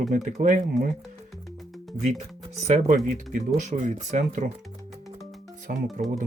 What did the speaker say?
Забруднити клеєм, ми від себе, від підошви, від центру саме проводимо.